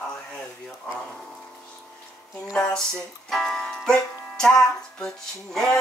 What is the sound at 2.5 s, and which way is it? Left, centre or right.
Speech, centre.